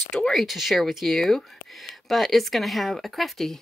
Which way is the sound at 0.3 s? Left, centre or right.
Centre.